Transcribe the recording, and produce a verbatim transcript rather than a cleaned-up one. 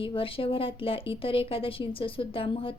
वर्षभरातल्या इतर एकादशींचं सुद्धा महत्त्व.